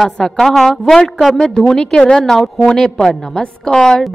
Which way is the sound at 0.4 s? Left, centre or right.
Centre.